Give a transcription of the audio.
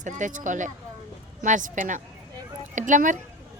తెచ్చుకోలే, మర్చిపోయినా. ఎట్లా మరి?